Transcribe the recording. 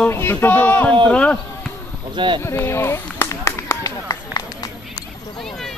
To byl centr. Dobře.